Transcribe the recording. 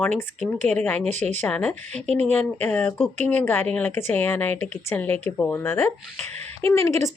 Morning skin care കഴിഞ്ഞ ശേഷമാണ് ഇനി ഞാൻ കുക്കിങ്ങും കാര്യങ്ങളൊക്കെ ചെയ്യാനായിട്ട് കിച്ചണിലേക്ക് പോകുന്നത്. ഇന്നെനിക്കൊരു